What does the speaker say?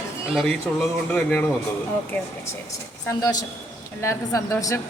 അല്ല, റീച്ച് ഉള്ളത് കൊണ്ട് തന്നെയാണ് വന്നത്. ഓക്കെ ഓക്കെ, ശരി ശരി. സന്തോഷം, എല്ലാവർക്കും സന്തോഷം.